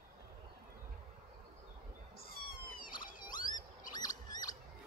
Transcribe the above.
(no speech)